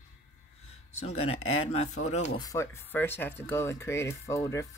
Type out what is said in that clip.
So I'm going to add my photo. We'll first have to go and create a folder.